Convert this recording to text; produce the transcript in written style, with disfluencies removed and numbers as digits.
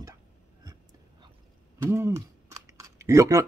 이 역전.